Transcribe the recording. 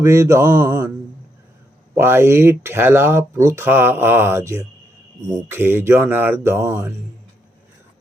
বেদন, পায়ে ঠেলা প্রথা আজ মুখে জনার্দন।